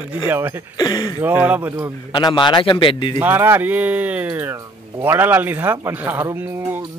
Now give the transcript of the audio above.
સમજી ગયા હોય જોવાવાળા બધું સમજે. અને મારા કેમ પહેરી દીધી? મારા રે ઘોડાલાલની થા, પણ સારું હું.